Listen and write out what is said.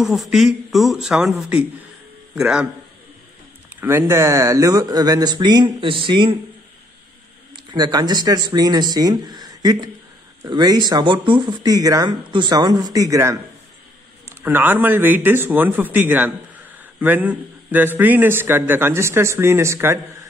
250 to 750 gram. When the spleen is seen, the congested spleen is seen, it weighs about 250 gram to 750 gram. Normal weight is 150 gram. When the spleen is cut, the congested spleen is cut,